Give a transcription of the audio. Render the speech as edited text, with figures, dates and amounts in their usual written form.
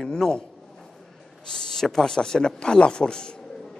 Non, c'est pas ça, ce n'est pas la force.